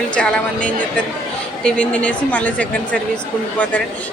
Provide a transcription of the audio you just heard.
చాలామంది ఏం చేస్తారు, టిఫిన్ తినేసి మళ్ళీ సెకండ్ సర్వీస్కి ఉండిపోతారు.